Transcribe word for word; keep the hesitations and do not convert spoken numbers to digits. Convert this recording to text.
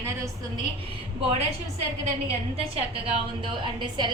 వస్తుంది. బోర్డర్ చూసారు కదండి, ఎంత చక్కగా ఉందో. అంటే సెల్ఫ్.